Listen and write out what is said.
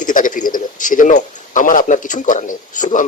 তাকে ফিরিয়ে দেবে। সেজন্য আমার আপনার কিছুই করার নেই, শুধু।